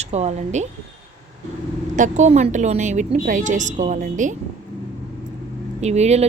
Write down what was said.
తక్కువ మంటలోనే వీటిని ఫ్రై చేసుకోవాలండి. ఈ వీడియోలో.